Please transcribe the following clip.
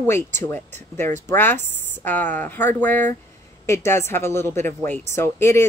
Weight to it. There's brass hardware. It does have a little bit of weight. So it is.